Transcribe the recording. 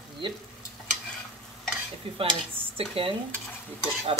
Yep. If you find it sticking, you could add